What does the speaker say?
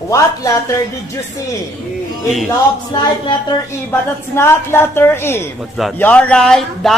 What letter did you see? It looks like letter E, but it's not letter E. What's that? You're right.